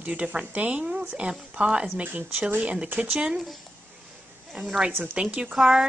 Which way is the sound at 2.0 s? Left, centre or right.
Right.